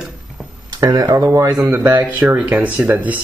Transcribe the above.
And otherwise on the back here you can see that this